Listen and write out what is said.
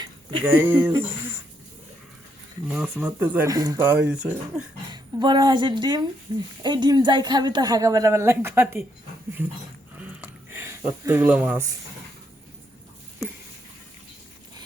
Guys, মাছ মারতে চাই, ডিম পাওয়া হয়েছে। বড় হাঁসের ডিম, এই ডিম যাই খাবি তার হাগা বেড়াবার লাগবে। কতগুলো মাছ।